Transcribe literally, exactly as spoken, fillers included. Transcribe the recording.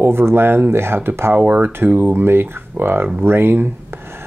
Over land, they have the power to make uh, rain.